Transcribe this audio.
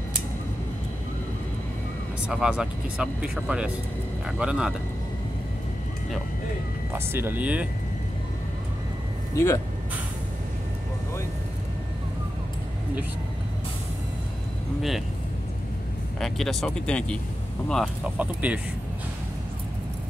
Essa vazar aqui, quem sabe o peixe aparece. Agora nada. Aí, ó. Parceiro ali. Diga. Boa noite. Deixa. Vamos ver. Aqui é só o que tem aqui. Vamos lá, só falta o peixe.